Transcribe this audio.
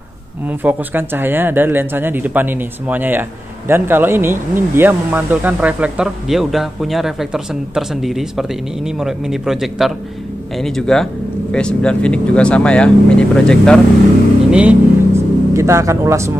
Memfokuskan cahaya dari lensanya di depan ini semuanya ya. Dan kalau ini dia memantulkan reflektor, dia udah punya reflektor tersendiri seperti ini. Ini mini projector. Nah, ini juga V9 Phoenix juga sama ya, mini projector. Ini kita akan ulas.